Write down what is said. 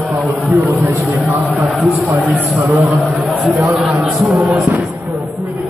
Und Pyrotechnik haben beim Fußball nichts verloren. Sie bergen ein zu hohes Risiko für die